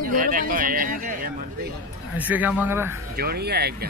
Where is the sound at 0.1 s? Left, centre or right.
Right.